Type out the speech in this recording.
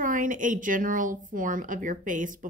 Drawing a general form of your face.